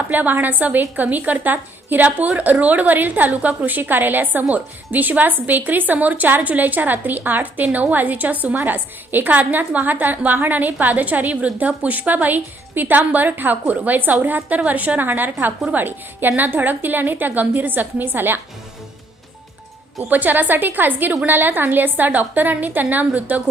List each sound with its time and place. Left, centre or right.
0.1 s a woman's voice: right
20.1 s a woman's voice: right